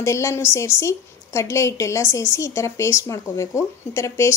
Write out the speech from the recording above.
ಅದೆಲ್ಲನೂ ಸೇರಿಸಿ, ಕಡಲೆ ಹಿಟ್ಟೆಲ್ಲ ಸೇರಿಸಿ ಈ ಥರ ಪೇಸ್ಟ್ ಮಾಡ್ಕೋಬೇಕು. ಈ ಥರ ಪೇಸ್ಟ್.